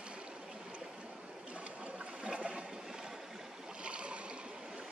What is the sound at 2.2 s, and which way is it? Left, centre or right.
Water, right.